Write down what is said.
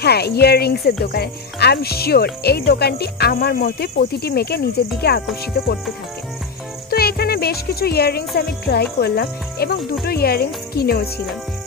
হ্যাঁ, ইয়াররিংসের দোকানে। I am sure এই দোকানটি আমার মতে প্রতিটি মেয়েকে নিজের দিকে আকর্ষিত করতে থাকে। তো এখানে বেশ কিছু ইয়াররিংস আমি ট্রাই করলাম এবং দুটো ইয়াররিংস কিনেও ছিলাম।